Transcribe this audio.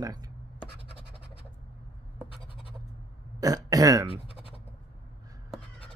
Back.